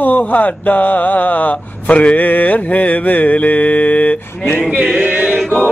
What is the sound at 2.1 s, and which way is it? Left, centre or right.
Mantra, left.